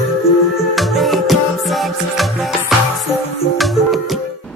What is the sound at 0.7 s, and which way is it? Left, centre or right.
Music, centre.